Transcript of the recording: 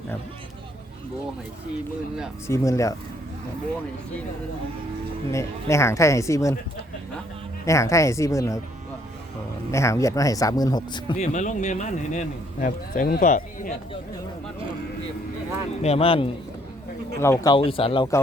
นะครับ โบให้40,000แล้ว 40,000แล้ว โบให้40,000 ในห่างไทยให้40,000ในห่างไทยให้40,000ครับ โอ้ในห่างเวียดมาให้36,000 นี่มาลงเมียมันให้แน่นี่ นะครับใส่คุณพ่อ แม่ม่านเราเกาอีสานเราเกา